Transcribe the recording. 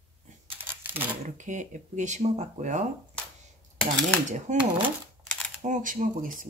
네, 이렇게 예쁘게 심어봤고요. 그 다음에 이제 홍옥 심어보겠습니다.